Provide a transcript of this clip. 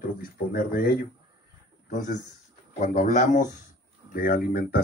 Disponer de ello. Entonces, cuando hablamos de alimentación,